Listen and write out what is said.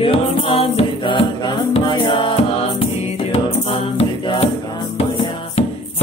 Mrityormamritadgamaya, Mrityormamritadgamaya.